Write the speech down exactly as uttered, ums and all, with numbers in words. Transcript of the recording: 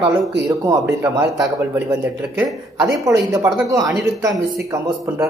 அளவுக்கு இருக்கும் அப்படின்ற மாதிரி தகவல் வெளிவந்துட்டு இருக்கு. அதே போல இந்த படத்துக்கும் அனிருத்தா மியூசிக் கம்போஸ் பண்றாரு.